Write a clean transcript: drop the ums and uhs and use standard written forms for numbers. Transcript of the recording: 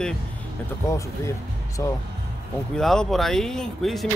Me tocó sufrir. So, con cuidado por ahí, cuídense.